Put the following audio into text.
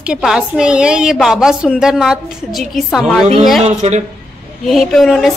के पास में ही है ये बाबा सुंदरनाथ जी की समाधि है, यहीं पे उन्होंने